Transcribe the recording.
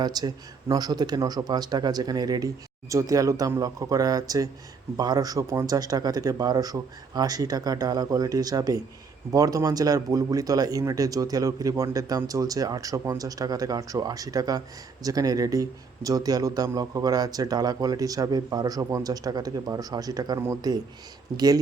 যাচ্ছে 900 থেকে 905 টাকা, যেখানে রেডি জ্যোতি আলুর দাম লক্ষ্য করা যাচ্ছে 1250 টাকা থেকে 1280 টাকা ডালা কোয়ালিটি হিসাবে। বর্ধমান জেলার বুলবুলিতলা ইউনিটে জ্যোতি আলুর ফ্রি বন্ডের দাম চলছে 850 টাকা থেকে 880 টাকা, যেখানে রেডি জ্যোতি আলুর দাম লক্ষ্য করা যাচ্ছে ডালা কোয়ালিটি হিসাবে 1250 টাকা থেকে 1280 টাকার মধ্যে। গেলি।